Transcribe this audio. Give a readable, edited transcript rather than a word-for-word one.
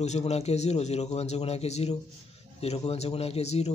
से गुणा किया 0, 0 को 1 से गुणा किया 0, 0 को 1 से गुणा किया 0।